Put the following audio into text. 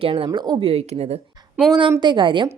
നമ്മൾ ഉപയോഗിക്കുന്നത്. മൂന്നാമത്തെ കാര്യം,